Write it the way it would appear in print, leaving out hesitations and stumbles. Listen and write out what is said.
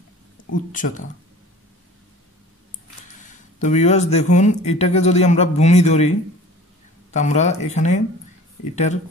উচ্চতা। তো ভিউয়ার্স দেখুন, এটাকে যদি আমরা ভূমি ধরি, তা আমরা এখানে এটার